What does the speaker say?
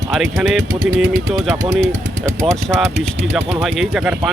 আর এখানে প্রতিনিয়মিত যখনই বর্ষা বৃষ্টি যখন হয় এই জায়গার পানি।